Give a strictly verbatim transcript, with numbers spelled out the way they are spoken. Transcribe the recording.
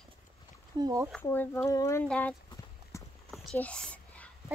Walk with one that just.